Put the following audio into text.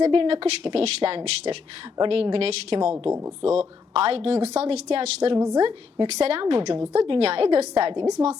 Bir nakış gibi işlenmiştir. Örneğin güneş kim olduğumuzu, ay duygusal ihtiyaçlarımızı, yükselen burcumuzda dünyaya gösterdiğimiz